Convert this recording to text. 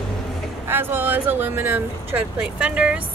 as well as aluminum tread plate fenders.